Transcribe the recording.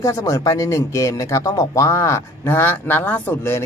การเสมอไปใน 1 เกมนะครับต้องบอกว่านะฮะนัดล่าสุดเลย